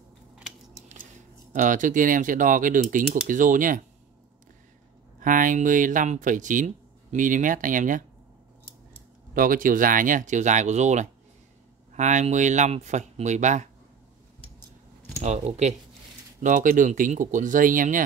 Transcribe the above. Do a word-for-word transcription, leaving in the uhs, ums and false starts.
Ờ, trước tiên em sẽ đo cái đường kính của cái rô nhé, hai mươi lăm phẩy chín mi li mét anh em nhé. Đo cái chiều dài nhé, chiều dài của rô này hai mươi lăm phẩy mười ba. Rồi ok. Đo cái đường kính của cuộn dây anh em nhé.